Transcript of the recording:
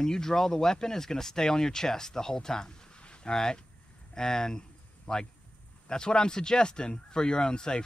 When you draw the weapon, it's going to stay on your chest the whole time. All right? And that's what I'm suggesting for your own safety.